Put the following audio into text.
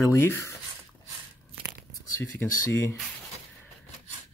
Relief. Let's see if you can see.